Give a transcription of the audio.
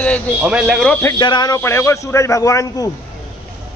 हमें लग रहा फिर डराना पड़ेगा सूरज भगवान को।